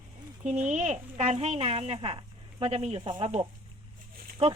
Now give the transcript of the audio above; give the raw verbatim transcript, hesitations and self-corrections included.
ทีนี้การให้น้ำนะคะมันจะมีอยู่สองระบบ ก็